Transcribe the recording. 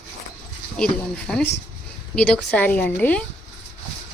ఇదిగోండి ఫ్రెండ్స్, ఇదొక శారీ అండి.